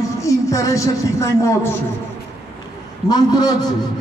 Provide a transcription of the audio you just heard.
W interesie tych najmłodszych. Moi drodzy,